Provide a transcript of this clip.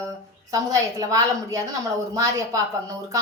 சமுதாயத்தில் வாழ முடியாது, நம்மளை ஒரு மாதிரியாக பார்ப்பாங்க. ஒரு.